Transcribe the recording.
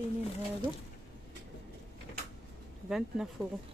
كاينين هادو 29 اورو.